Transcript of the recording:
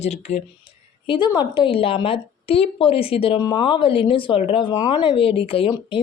இருக்குது. இது மட்டும் இல்லாமல் தீப்பொறி சிதறும் மாவலின்னு சொல்கிற வான வேடிக்கையும்.